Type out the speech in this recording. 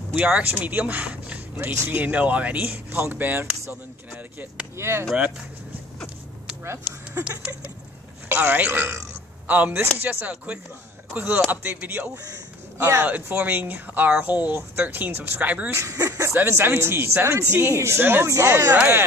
We are Extra Medium, in case you didn't know already. Punk band from Southern Connecticut. Yeah. Rep. Rep. All right. This is just a quick little update video. Yeah. Informing our whole 13 subscribers. 17. 17. 17. Oh, yeah. All right.